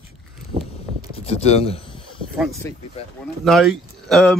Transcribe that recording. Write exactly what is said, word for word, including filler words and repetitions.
Front seat be better, wouldn't it? No, um.